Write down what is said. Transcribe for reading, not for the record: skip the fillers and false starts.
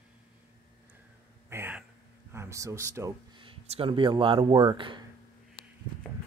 Man, I'm so stoked. It's going to be a lot of work.